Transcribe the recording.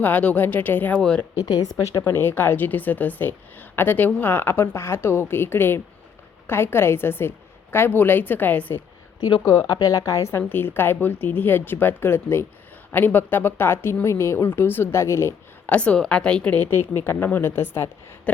दोघांच्या चेहऱ्यावर इथे स्पष्टपणे काळजी दिसत असते. आता तेव्हा आपण पाहतो की इकडे काय करायचं असेल, काय बोलायचं काय असेल, ती लोकं आपल्याला काय सांगतील, काय बोलतील हे अजिबात कळत नाही. आणि बघता बघता 3 महिने उलटूनसुद्धा गेले असं आता इकडे ते एकमेकांना म्हणत असतात. तर.